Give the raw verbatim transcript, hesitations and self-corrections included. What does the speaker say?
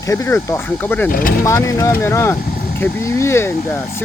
퇴비를 또 한꺼번에 너무 많이 넣으면은 퇴비 위에 이제.